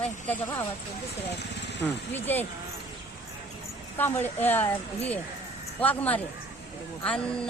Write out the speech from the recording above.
त्याच्या भावाचं दुसऱ्या विजय कांबळे, हे वाघमारे आणि.